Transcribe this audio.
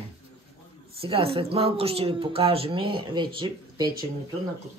Сега след малко ще ви покажем вече печенето на.